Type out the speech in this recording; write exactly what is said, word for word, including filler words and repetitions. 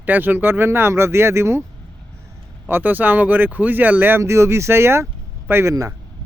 Tension করবেন না, আমরা দিয়া দিমু। অথচ আমাগরে খুঁজিয়া ল্যাম দিও বিছাইয়া পাইবেন না।